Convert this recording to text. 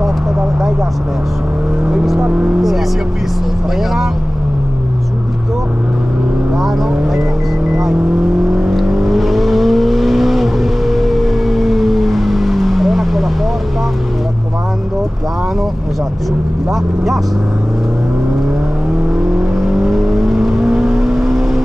Aspetta, dai gas adesso. Devi stare più Sì, ho visto. Frena, subito, piano, dai gas, dai. Frena con la porta, mi raccomando, piano, esatto, subito di là, gas.